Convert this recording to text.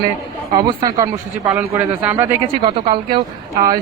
অবস্থান কর্মসূচি পালন করে যাচ্ছে। আমরা দেখেছি গতকালকেও।